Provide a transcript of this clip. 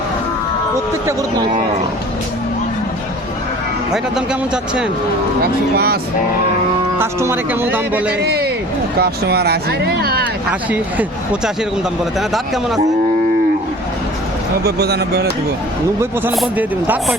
প্রত্যেকটা গরুর মাংস আছে। ভাইটার দাম কেমন চাচ্ছেন? 105। কাস্টমারে কেমন দাম বলে? কাস্টমার আছে। 80, 85 এরকম দাম বলে, তাই না? দাঁত কেমন আছে? 90-95 হলে দেবো। 90-95 দিয়ে দেবেন। দাঁত কয়টা?